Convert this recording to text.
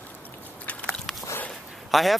I have